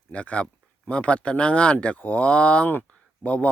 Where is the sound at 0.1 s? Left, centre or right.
Left.